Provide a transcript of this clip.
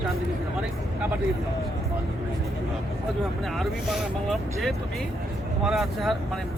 ডান দিকে ফিরাও, মানে কাবার দিকে ফিরাও। মানে আরবি বাংলা বাংলা যে তুমি তোমার চেহারা মানে।